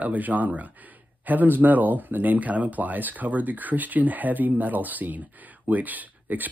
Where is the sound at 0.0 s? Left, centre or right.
Right.